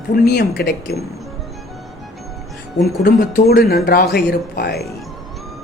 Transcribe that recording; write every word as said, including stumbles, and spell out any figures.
புண்ணியம் கிடைக்கும். உன் குடும்பத்தோடு நன்றாக இருப்பாய்.